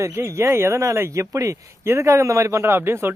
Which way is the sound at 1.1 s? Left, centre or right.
Right.